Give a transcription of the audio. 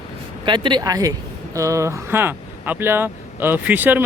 काहीतरी आहे. हां, आपल्या फिशरमॅन.